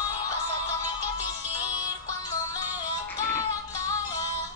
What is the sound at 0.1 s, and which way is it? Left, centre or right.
Music, centre.